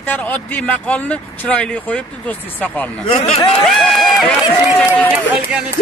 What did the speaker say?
Oddiy maqolni chiroyli qo'yibdi do'stingiz soqolni. Hayot shunchakiga qolgani.